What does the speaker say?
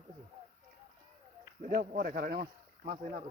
এটা পরে কারণ মাছ মাছ না।